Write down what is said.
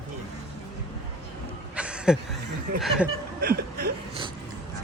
พี่